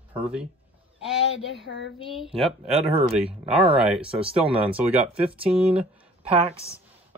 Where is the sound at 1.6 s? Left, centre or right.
Left.